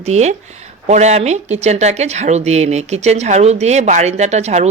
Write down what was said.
দিয়ে পরে আমি কিচেনটাকে ঝাড়ু দিয়ে নিই। কিচেন ঝাড়ু দিয়ে বারান্দাটা ঝাড়ু।